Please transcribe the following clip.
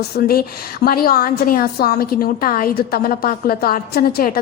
వస్తుంది. మరియు ఆంజనేయ స్వామికి 105 తమలపాకులతో అర్చన చేయటం.